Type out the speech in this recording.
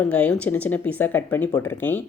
வெங்காயம் சின்ன சின்ன பீஸாக கட் பண்ணி போட்டிருக்கேன்.